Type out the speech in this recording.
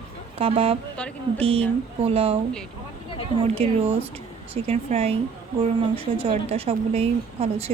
কাবাব, ডিম, পোলাও, মুরগির roast, chicken fry, গরুর মাংস, জর্দা সবগুলোই ভালো ছিল।